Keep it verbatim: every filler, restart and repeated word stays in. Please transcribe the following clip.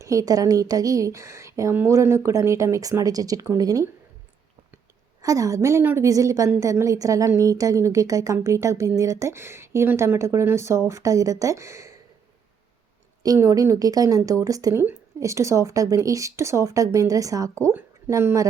ಈ ಥರ ನೀಟಾಗಿ ಮೂರನ್ನು ಕೂಡ ನೀಟಾಗಿ ಮಿಕ್ಸ್ ಮಾಡಿ ಜಜ್ಜಿಟ್ಕೊಂಡಿದ್ದೀನಿ. ಅದಾದಮೇಲೆ ನೋಡಿ, ವಿಸಿಲ್ ಬಂದಾದಮೇಲೆ ಈ ಥರ ಎಲ್ಲ ನೀಟಾಗಿ ನುಗ್ಗೆಕಾಯಿ ಕಂಪ್ಲೀಟಾಗಿ ಬೆಂದಿರುತ್ತೆ. ಈವನ್ ಟೊಮೆಟೊ ಕೂಡ ಸಾಫ್ಟಾಗಿರುತ್ತೆ. ಈಗ ನೋಡಿ, ನುಗ್ಗೆಕಾಯಿ ನಾನು ತೋರಿಸ್ತೀನಿ ಎಷ್ಟು ಸಾಫ್ಟಾಗಿ ಬೆಂದು. ಇಷ್ಟು ಸಾಫ್ಟಾಗಿ ಬೆಂದರೆ ಸಾಕು ನಮ್ಮ.